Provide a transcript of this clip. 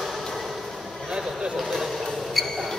我那种对手真的很强，很难打。